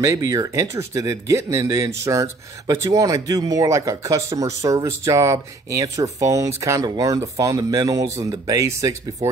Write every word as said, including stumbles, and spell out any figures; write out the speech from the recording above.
Maybe you're interested in getting into insurance, but you want to do more like a customer service job, answer phones, kind of learn the fundamentals and the basics before